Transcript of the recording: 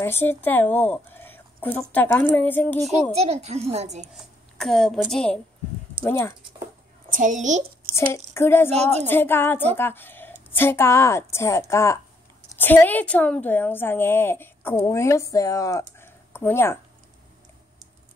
실제로 구독자가 한 명이 생기고 실제로는 당연하지. 그 뭐지? 뭐냐? 젤리? 그래서 레진 제가 제일 처음 동영상에 그 올렸어요. 그 뭐냐?